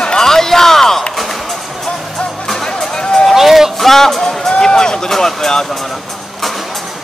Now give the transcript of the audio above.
아야! 바로 쏴! 이 포지션 그대로 갈 거야, 정하나.